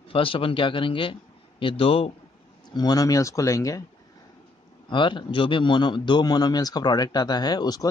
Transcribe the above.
first अपन क्या करेंगे, ये दो मोनोमियल्स को लेंगे और जो भी दो मोनोमियल्स का प्रोडक्ट आता है उसको